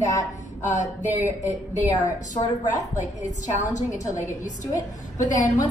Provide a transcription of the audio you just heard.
That they are short of breath, like it's challenging until they get used to it. But then once